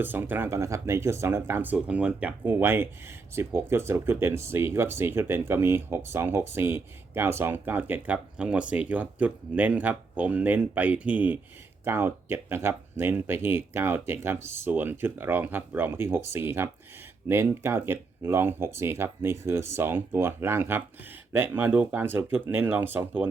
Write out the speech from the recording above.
2ตารางก่อนนะครับ ในชุด2แล้วตามสูตรคำนวณจับคู่ไว้ 16 ชุดสรุปชุดเด่น4ชุด4ชุดเด่นก็มี 6 2 6 4 9 2 9 7 ครับ ทั้งหมด 4 ชุดครับชุดเน้นครับ ผมเน้นไปที่ 97 นะครับ เน้นไปที่ 97 ครับ ส่วนชุดรองครับรองมาที่ 64 ครับ เน้น 97 รอง 64 ครับ นี่คือ 2 ตัวล่างครับ และมาดูการสรุปชุดเน้นรอง 2 ตัว